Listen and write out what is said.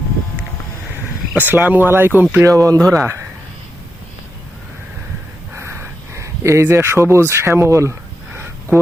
আসসালামু আলাইকুম প্রিয় বন্ধুরা, এই যে সবুজ শ্যামল।